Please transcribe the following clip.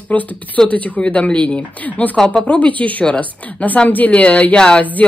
Просто 500 этих уведомлений. Он сказал, попробуйте еще раз. На самом деле я сделала.